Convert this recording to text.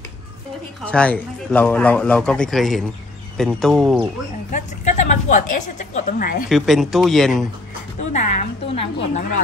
ตู้ที่เขา ใช่เราก็ไม่เคยเห็นเป็นตู้ ก็จะมากดเอ๊ะฉันจะกดตรงไหน คือเป็นตู้เย็น ตู้น้ำกดน้ำร้อน